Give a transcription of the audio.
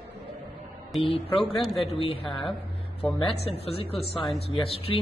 The program that we have for maths and physical science, we are